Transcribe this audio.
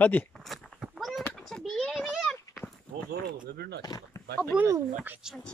Hadi. Bunu açabilir miyim? O zor olur. Öbürünü açalım. Bunu açacağım.